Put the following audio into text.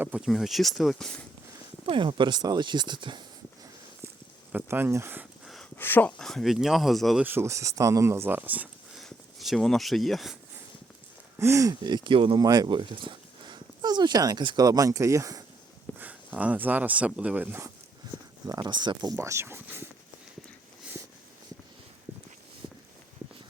Потім його чистили, потім його перестали чистити. Питання, що від нього залишилося станом на зараз? Чи воно ще є? Який воно має вигляд? Ну, звичайно, якась калабанька є. Але зараз все буде видно. Зараз все побачимо.